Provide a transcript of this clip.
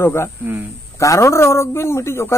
ᱦᱚᱨᱚᱜᱟ᱾ ᱠᱟᱨᱚᱱ ᱨᱮ ᱦᱚᱨᱚᱜ ᱵᱤᱱ ᱢᱤᱫᱴᱤᱡ ᱚᱠᱟ᱾